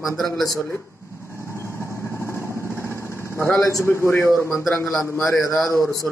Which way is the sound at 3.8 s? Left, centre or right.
Left.